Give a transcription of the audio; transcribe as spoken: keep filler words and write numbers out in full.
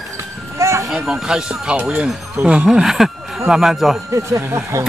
那讲开始讨厌，慢慢走。